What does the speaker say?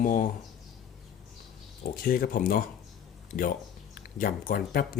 โอเคครับผมเนาะ เดี๋ยว ย้ำก่อนแป๊บ